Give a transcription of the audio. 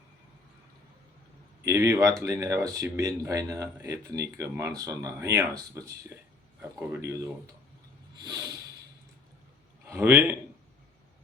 એવી વાત લઈને આવ્યા છીએ બેન ભાઈના હેતની કે માણસોના અહીંયા પછી જાય. આખો વિડીયો જોવો તો. હવે.